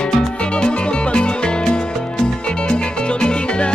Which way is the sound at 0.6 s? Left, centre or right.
Left.